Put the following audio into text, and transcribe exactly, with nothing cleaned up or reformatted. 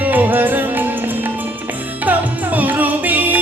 Tanburu.